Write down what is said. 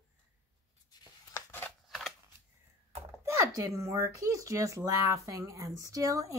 That didn't work. He's just laughing and still